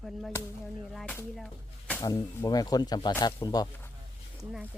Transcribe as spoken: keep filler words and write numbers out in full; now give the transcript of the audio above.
เพิ่นมาอยู่แถวนี้หลายปีแล้ว อันบ่แม่นคนจำปาสักคุณบ่ น่าจะ